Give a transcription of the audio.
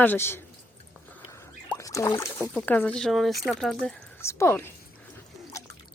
Chciałem pokazać, że on jest naprawdę spory.